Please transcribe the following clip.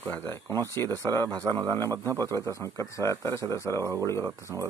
କୁହାଯାଏ। କୌଣସି ଦେଶର ଭାଷା ନ ଜାଣିଲେ ମଧ୍ୟ ପ୍ରଚଳିତ ସଂକେତ ସହାୟତାରେ ସେ ଦେଶର ଭୌଗୋଳିକ ତଥ୍ୟ ସଂଗ୍ରହ।